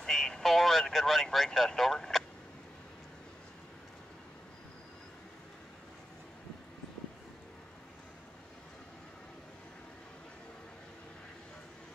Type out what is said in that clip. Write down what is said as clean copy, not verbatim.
C4 is a good running brake test, over.